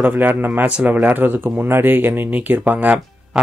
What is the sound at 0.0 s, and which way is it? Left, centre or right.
Speech, right.